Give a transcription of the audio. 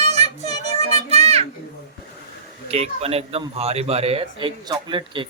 Cake पण एकदम भारी भारी आहेत. एक चॉकलेट केक.